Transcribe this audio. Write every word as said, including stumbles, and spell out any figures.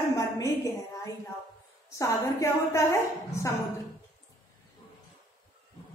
मन में गहराई लाओ। सागर क्या होता है? समुद्र।